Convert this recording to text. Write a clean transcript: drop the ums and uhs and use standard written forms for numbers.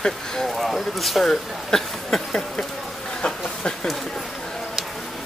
Oh, wow. Look at the start.